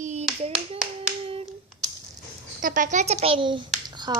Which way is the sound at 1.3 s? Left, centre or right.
Right.